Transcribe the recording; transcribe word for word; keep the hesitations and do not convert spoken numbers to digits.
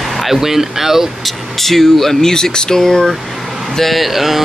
I went out to a music store that um,